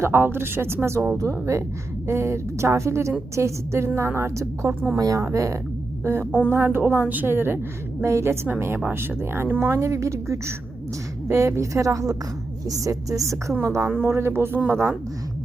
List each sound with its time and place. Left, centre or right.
0.0 s a woman's voice: right
4.9 s a woman's voice: right
6.1 s a woman's voice: right
13.8 s a woman's voice: right